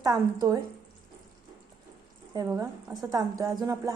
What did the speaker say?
ताणतोय. हे बघा, असं ताणतोय. अजून आपला.